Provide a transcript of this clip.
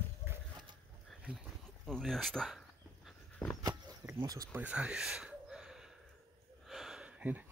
Miren, ya está. Hermosos paisajes. Miren.